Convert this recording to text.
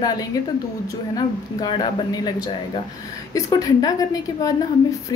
डालेंगे तो दूध जो है ना गाढ़ा बनने लग जाएगा। इसको ठंडा करने के बाद ना हमें।